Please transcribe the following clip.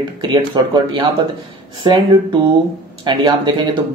Create shortcut, यहाँ पर send to and यहाँ पर देखेंगे तो।